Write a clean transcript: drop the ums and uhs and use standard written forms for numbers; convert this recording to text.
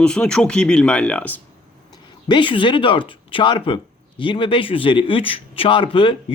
Konusunu çok iyi bilmen lazım. 5 üzeri 4 çarpı 25 üzeri 3 çarpı.